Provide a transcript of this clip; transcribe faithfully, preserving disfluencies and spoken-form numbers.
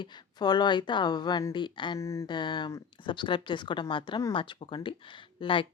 Follow అయితే అవ్వండి. And subscribe చేసుకోవడం మాత్రం మర్చిపోకండి. లైక్.